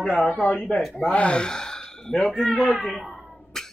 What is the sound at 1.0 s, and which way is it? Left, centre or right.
Speech, left.